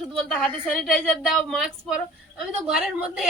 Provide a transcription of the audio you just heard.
শুধু বলতো হাতে স্যানিটাইজার দাও, মাস্ক পরো। আমি তো ঘরের মধ্যে।